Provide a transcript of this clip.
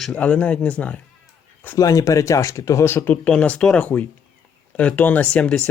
Але навіть не знаю. В плані перетяжки, того що тут тонна 100 рахуй, тонна 70.